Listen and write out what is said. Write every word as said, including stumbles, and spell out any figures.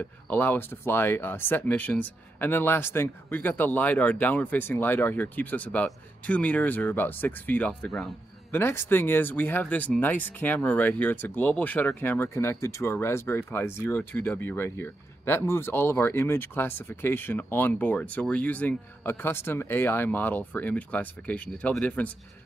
Allow us to fly uh, set missions. And then last thing, we've got the LiDAR, downward facing LiDAR here, keeps us about two meters or about six feet off the ground. The next thing is we have this nice camera right here. It's a global shutter camera connected to our Raspberry Pi Zero two W right here. That moves all of our image classification on board. So we're using a custom A I model for image classification to tell the difference